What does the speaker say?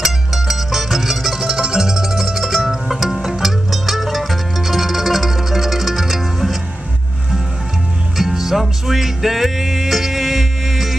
Some sweet day.